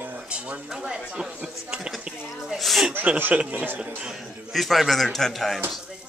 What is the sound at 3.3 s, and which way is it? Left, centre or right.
Speech, right.